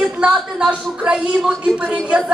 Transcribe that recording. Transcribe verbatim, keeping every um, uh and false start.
Об'єднати нашу країну і перев'язати.